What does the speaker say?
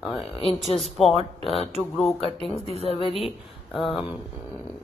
inches pot to grow cuttings. These are very